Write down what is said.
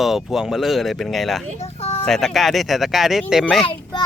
พวงเบลเลอร์เลยเป็นไงล่ะ ใส่ตะกร้าดิใส่ตะกร้าดิเต็มไหม